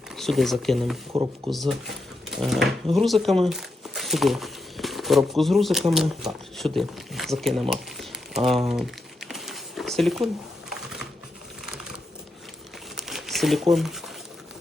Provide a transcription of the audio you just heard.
Сюди закинемо коробку з грузиками. Сюди коробку з грузиками. Так, сюди закинемо силікон. Силікон.